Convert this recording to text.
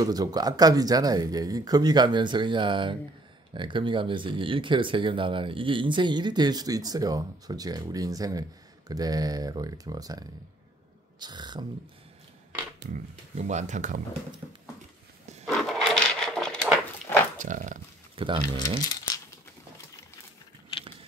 좋고 아깝이잖아요. 이게 이 금이 가면서 그냥 예, 금이 가면서 이게 1캐럿 3개로 나가는 이게 인생이 일이 될 수도 있어요. 솔직히 우리 인생을 그대로 이렇게 묘사하니 참 너무 안타까운. 자, 그 다음에.